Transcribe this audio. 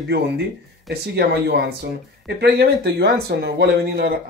Biondi e si chiama Johansson. E praticamente Johansson vuole venire